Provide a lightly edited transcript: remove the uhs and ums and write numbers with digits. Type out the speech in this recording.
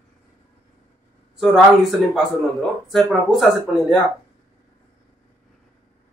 So wrong user name password வந்துடும். So இப்போ நான் புதுசாக செட் பண்ணேன் இல்லையா?